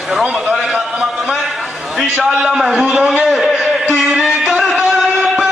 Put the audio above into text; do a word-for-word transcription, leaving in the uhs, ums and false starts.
कर रहा हूँ बतौर खास समाअत फरमाए, इंशाअल्लाह महफूज होंगे। तीर गर्दन।